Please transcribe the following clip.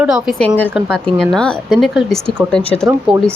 Office எங்கே இருக்குன்னு பார்த்தீங்கன்னா, திண்டுக்கல் டிஸ்ட்ரிக்ட் ஒட்டன்சத்திரம் போலீஸ்.